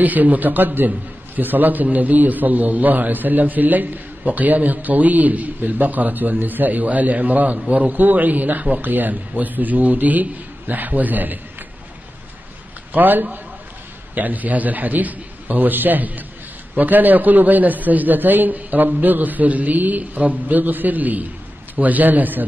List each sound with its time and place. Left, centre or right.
0.0 s a man's voice: right
12.9 s a man's voice: right